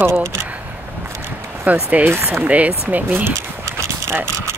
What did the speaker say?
Cold. Most days, some days maybe, but.